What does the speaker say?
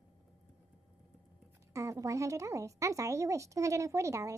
Of $100. I'm sorry, you wish, $240.